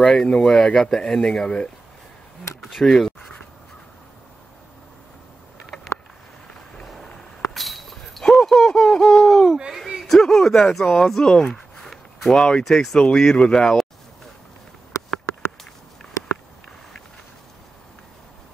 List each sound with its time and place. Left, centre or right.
0.0 s speech: centre
6.8 s a sound: centre
10.0 s speech: centre